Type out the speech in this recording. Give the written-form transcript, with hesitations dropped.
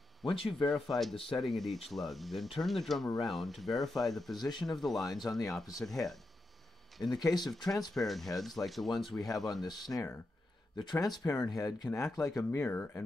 Once you've verified the setting at each lug, then turn the drum around to verify the position of the lines on the opposite head. In the case of transparent heads like the ones we have on this snare, the transparent head can act like a mirror and